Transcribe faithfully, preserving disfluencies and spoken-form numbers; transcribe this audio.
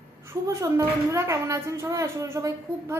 শুভ সন্ধ্যা বন্ধুরা, কেমন আছেন সবাই? আশা করি সবাই খুব ভালো।